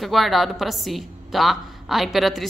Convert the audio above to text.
guardado pra si, tá? A Imperatriz